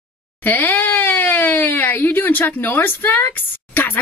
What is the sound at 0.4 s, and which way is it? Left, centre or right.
Speech, left.